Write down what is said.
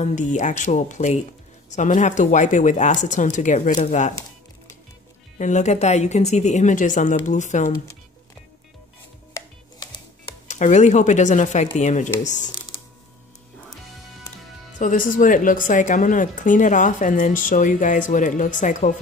The actual plate. So I'm gonna have to wipe it with acetone to get rid of that. And look at that, you can see the images on the blue film. I really hope it doesn't affect the images. So this is what it looks like. I'm gonna clean it off and then show you guys what it looks like. Hopefully.